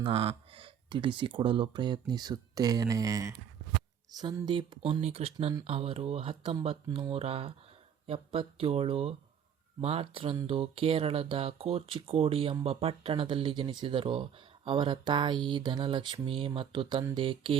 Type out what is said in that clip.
ತಿಳಿಸಿಕೊಡಲು ಪ್ರಯತ್ನಿಸುತ್ತೇನೆ. ಸಂದೀಪ್ ಉನ್ನಿಕೃಷ್ಣನ್ ಅವರು 1977 ಮಾರ್ಚ್ರಂದು ಕೇರಳದ ಕೋಚಿಕೋಡಿ ಎಂಬ ಪಟ್ಟಣದಲ್ಲಿ ಜನಿಸಿದರು. ಅವರ ತಾಯಿ ಧನಲಕ್ಷ್ಮಿ ಮತ್ತು ತಂದೆ ಕೆ.